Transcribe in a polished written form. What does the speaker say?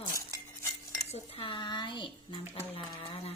สุดท้ายน้ำปลาร้านะ